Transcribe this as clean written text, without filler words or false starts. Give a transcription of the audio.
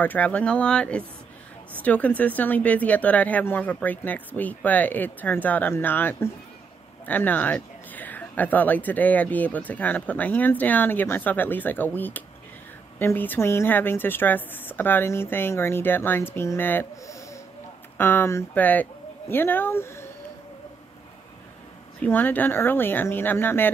Traveling a lot. It's still consistently busy. I thought I'd have more of a break next week, but it turns out I'm not. I thought like today I'd be able to kind of put my hands down and give myself at least like a week in between having to stress about anything or any deadlines being met. But you know, if you want it done early, I mean, I'm not mad.